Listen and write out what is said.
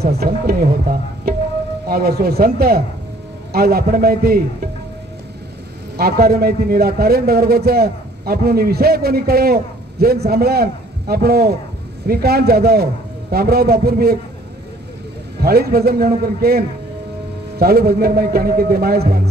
संत नहीं होता। आज असो संत आज आपणे माईती आकारे माईती निराकारेन डगरगो छ, आपणो विषय कोनी कळो, जेन सांभळन आपणो श्रीकांत जाधव, रामराव बापूर भी एक थाळीच भजन लेणो करन केन चालू भजनेर माई काणिके देमायस।